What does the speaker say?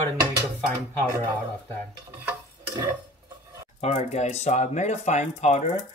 And make a fine powder out of that. Alright guys, so I've made a fine powder.